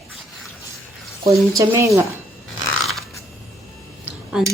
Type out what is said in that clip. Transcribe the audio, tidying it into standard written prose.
కొంచెమే ఇంకా.